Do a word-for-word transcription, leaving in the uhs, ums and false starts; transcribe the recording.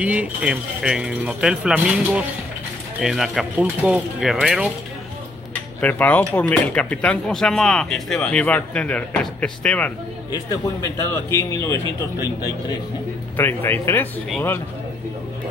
En, en Hotel Flamingos, en Acapulco, Guerrero. Preparado por mi, el capitán, ¿cómo se llama? Esteban. Mi bartender, es, Esteban. Este fue inventado aquí en mil novecientos treinta y tres, ¿eh? ¿treinta y tres? Sí. Órale.